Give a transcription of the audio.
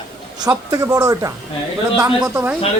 সব থেকে বড় এটা, হ্যাঁ, এটার দাম কত ভাই?